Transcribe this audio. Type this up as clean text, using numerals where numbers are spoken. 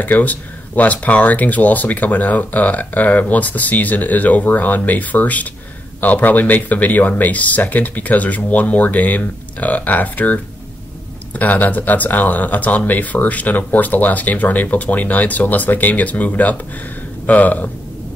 Goes. Last power rankings will also be coming out once the season is over on May 1st. I'll probably make the video on May 2nd because there's one more game after. That's on May 1st, and of course the last games are on April 29th, so unless that game gets moved up,